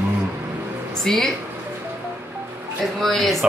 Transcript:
¿Sí? Es muy...